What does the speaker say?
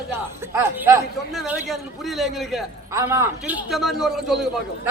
நீ சொன்ன விலைக்கு எனக்கு புரியல எங்களுக்கு. ஆமா. திருத்தமா இன்னொரு தடவை சொல்லுங்க பாக்கலாம்.